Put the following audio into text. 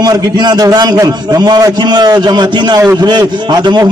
مارکیټینه دوران کړل، د مو حکیم جماعتینا حجرې د.